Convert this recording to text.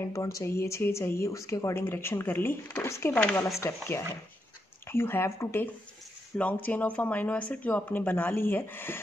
Bond चाहिए, 6 चाहिए, उसके अकॉर्डिंग रिएक्शन कर ली। तो उसके बाद वाला स्टेप क्या है, you have to take long chain of amino acid जो आपने बना ली है।